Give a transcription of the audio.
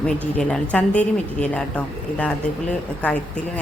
മെറ്റീരിയലാണ്, ചന്തേരി മെറ്റീരിയലാട്ടോ. ഇത് അതുപോലെ കഴുത്തിൽ.